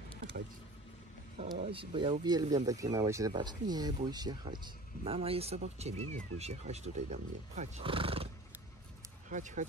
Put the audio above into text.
Chodź. Chodź, bo ja uwielbiam takie małe źrebaczki. Nie bój się, chodź. Mama jest obok ciebie, nie bój się, chodź tutaj do mnie. Chodź. Chodź, chodź.